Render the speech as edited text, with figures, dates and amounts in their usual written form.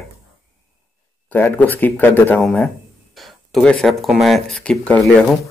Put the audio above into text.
तो ऐड को स्किप कर देता हूँ मैं। तो गाइस ऐप को मैं स्किप कर लिया हूँ।